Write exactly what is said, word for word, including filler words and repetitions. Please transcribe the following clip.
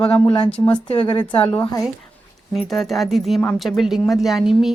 बघा, मुलांची मस्ती वगैरे चालू आहे. आणि तर त्या दिदी आमच्या बिल्डिंगमधल्या आणि मी.